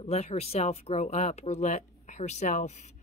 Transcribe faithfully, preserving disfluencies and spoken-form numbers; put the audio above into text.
Let herself grow up or let herself